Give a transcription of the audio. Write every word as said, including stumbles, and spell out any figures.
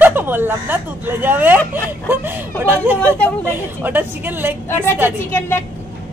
বললাম না তুতলে যাবে। ওটা বলতে বলতে ভুলে গেছি। ওটা chicken leg piece ওটা হচ্ছে চিকেন লেগ।